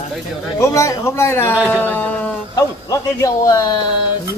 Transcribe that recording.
Hôm nay là không, rót cái rượu.